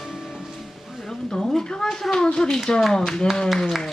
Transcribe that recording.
여러분 너무 평화스러운 소리죠? 네.